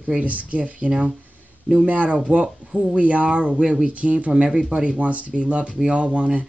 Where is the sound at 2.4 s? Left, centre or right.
Right.